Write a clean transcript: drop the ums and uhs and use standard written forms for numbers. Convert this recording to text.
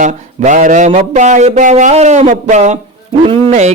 வாரோமப்பா ஐயப்பா வாரோமப்பா, உன்னை.